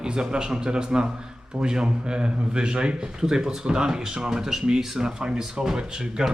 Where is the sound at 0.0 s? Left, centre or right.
Right.